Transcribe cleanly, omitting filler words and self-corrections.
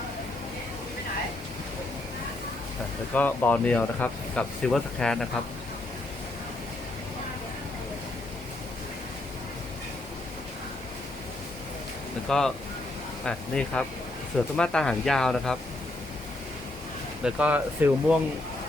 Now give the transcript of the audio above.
แล้วก็บอร์เนียวนะครับกับ Silver Scratch นะครับ แล้วก็ อ่ะนี่ครับเสือสมาตาหางยาวนะครับ แล้วก็ซิลม่วง